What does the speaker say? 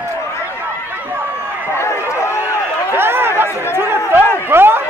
Damn, that's to the throat, bro.